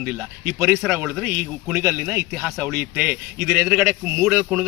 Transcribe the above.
ಈ ಪರಿಸರ ಉಳಿದ್ರೆ ಈ ಕುಣಿಗಲ್ಲಿನ ಇತಿಹಾಸ ಉಳಿಯುತ್ತೆ. ಇದರ ಎದುರುಗಡೆ ಮೂಡಲ್ ಕುಣಿಗಲ್.